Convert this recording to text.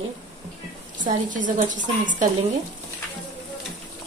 सारी चीज़ों को अच्छे से मिक्स कर लेंगे।